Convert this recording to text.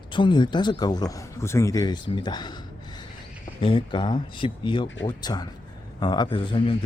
총 15가구로 구성이 되어 있습니다. 매매가 12억 5천. 앞에서 설명.